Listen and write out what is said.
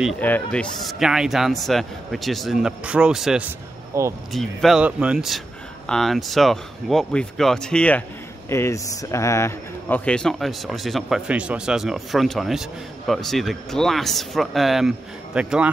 The Skydancer, which is in the process of development. And so what we've got here is okay, it's obviously it's not quite finished, so it hasn't got a front on it, but you see the glass.